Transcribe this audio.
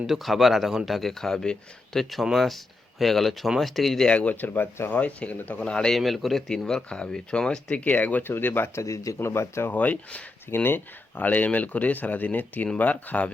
কিন্তু খাবার আধা ঘন্টা আগে খাওয়াবে। তো 6 মাস হয়ে গেল। 6 মাস থেকে যদি 1 বছর বাচ্চা হয়, সেখানে তখন 2.5 ml করে তিনবার খাওয়াবে। 6 মাস থেকে 1 বছর অবধি বাচ্চা যদি যে কোনো বাচ্চা হয়, সেখানে 2.5 ml করে সারাদিনে তিনবার খাওয়াবে।